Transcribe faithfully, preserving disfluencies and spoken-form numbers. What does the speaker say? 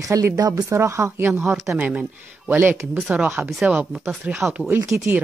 يخلي الذهب بصراحة ينهار تماما. ولكن بصراحة بسبب تصريحاته الكتيرة.